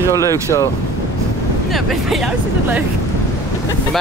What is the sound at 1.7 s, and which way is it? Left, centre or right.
Speech, centre.